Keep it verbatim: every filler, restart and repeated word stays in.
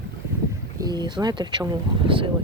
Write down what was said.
І знаєте, в чому сила?